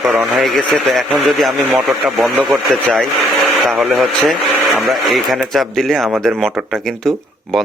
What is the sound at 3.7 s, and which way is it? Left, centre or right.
A man's voice, centre.